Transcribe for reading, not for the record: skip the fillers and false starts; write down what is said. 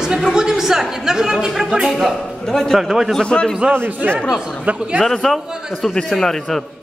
Ми проводимо захід, на що нам ті прапори? Давайте, Так, давайте заходимо в зал і все. Зараз зал, наступний сценарій. Зараз.